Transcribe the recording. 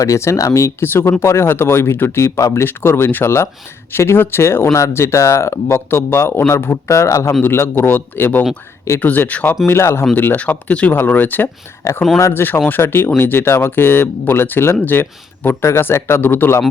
পাঠিয়েছেন। আমি কিছুক্ষণ পরে হয়তো বা ওই ভিডিওটি পাবলিশ করবো ইনশাল্লাহ। সেটি হচ্ছে ওনার যেটা বক্তব্য, ওনার ভুট্টার আলহামদুলিল্লাহ গ্রোথ এবং A to Z সব মিলে আলহামদুলিল্লাহ সব কিছুই ভালো রয়েছে। এখন ওনার যে সমস্যাটি, উনি যেটা আমাকে বলেছিলেন যে ভুট্টার গাছ একটা দ্রুত লম্বা।